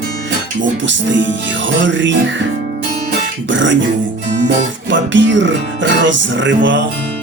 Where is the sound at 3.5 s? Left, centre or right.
Right.